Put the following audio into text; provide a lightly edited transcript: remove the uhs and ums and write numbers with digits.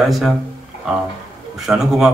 Nshyashya, ushobora no kuba.